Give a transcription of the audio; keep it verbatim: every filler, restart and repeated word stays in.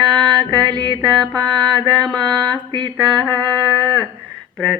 कलितपादमास्थितः.